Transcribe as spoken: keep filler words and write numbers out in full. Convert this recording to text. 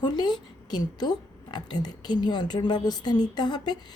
হলে কিন্তু আপনাদেরকে নিয়ন্ত্রণ ব্যবস্থা নিতে হবে।